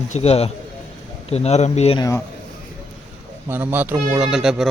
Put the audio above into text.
మంచిగా 10 RMB. మనం మాత్రం 370.